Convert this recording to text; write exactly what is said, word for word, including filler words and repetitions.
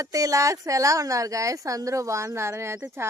లాక్స్. ఎలా ఉన్నారు గాయస్? అందరూ బాగున్నారు? నేనైతే చాలా.